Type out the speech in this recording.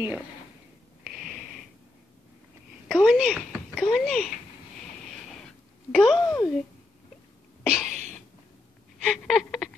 You. Go in there. Go in there. Go.